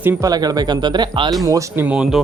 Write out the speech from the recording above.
simple ಆಗಿ ಹೇಳ್ಬೇಕಂತಂದ್ರೆ almost ನಿಮ್ಮ ಒಂದು